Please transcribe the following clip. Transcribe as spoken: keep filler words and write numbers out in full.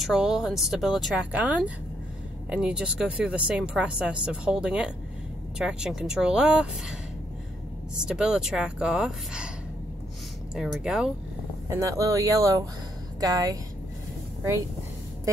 Control and StabiliTrak on, and you just go through the same process of holding it. Traction control off, StabiliTrak off. There we go. And that little yellow guy right